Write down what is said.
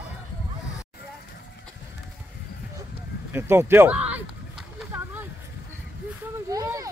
Então, Theo.